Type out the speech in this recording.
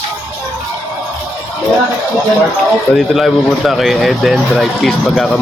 So dito lang pupunta kay Eden Dry Fish. Pagkaka